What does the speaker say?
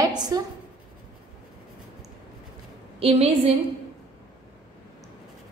Let's imagine.